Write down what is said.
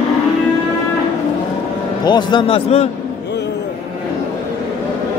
Tog'a, sizdan emasmi? Yo'q.